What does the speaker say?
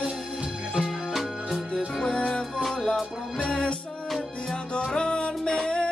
Te devuelvo la promesa de adorarme.